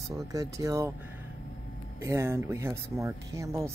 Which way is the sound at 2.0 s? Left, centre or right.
Centre.